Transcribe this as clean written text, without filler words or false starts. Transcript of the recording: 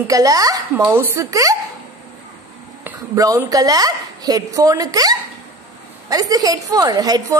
Colour மவுஸுக்கு, brown colour ஹெட்ஃபோனுக்கு. What is the headphone? Headphone.